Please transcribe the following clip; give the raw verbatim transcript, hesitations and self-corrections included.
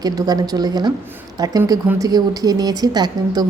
দোকানে চলে গেলাম। তাকরিমকে ঘুম থেকে উঠিয়ে নিয়েছি। তাকরিম তো।